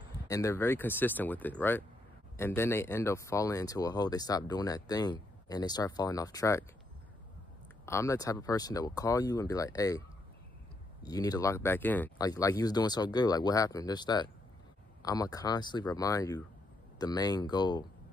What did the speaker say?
And they're very consistent with it, right? And then they end up falling into a hole. They stop doing that thing and they start falling off track. I'm the type of person that will call you and be like, hey, you need to lock back in. Like you was doing so good. Like, what happened? This, that. I'ma constantly remind you the main goal.